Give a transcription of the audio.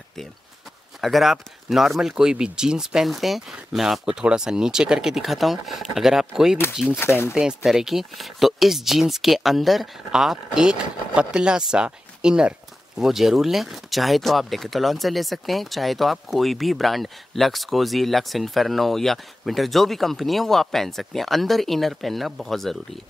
सकते हैं। अगर आप नॉर्मल कोई भी जीन्स पहनते हैं, मैं आपको थोड़ा सा नीचे करके दिखाता हूँ। अगर आप कोई भी जीन्स पहनते हैं इस तरह की, तो इस जीन्स के अंदर आप एक पतला सा इनर वो ज़रूर लें। चाहे तो आप डेकेथलॉन से ले सकते हैं, चाहे तो आप कोई भी brand Lux Cozi, Lux Inferno या विंटर जो भी कंपनी है वो आप पहन सकते हैं। अंदर इनर पहनना बहुत ज़रूरी है।